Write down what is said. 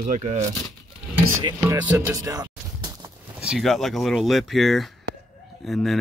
There's like a, see, I'm gonna set this down. So you got like a little lip here, and then